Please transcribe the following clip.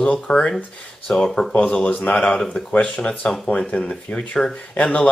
Current, so a proposal is not out of the question at some point in the future. And the